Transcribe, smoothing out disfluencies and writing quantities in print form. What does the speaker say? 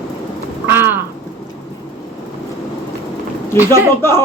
Isa pa ka.